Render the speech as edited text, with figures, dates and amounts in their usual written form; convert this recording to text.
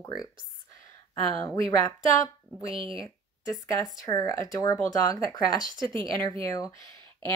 Groups. We wrapped up, we discussed her adorable dog that crashed the interview.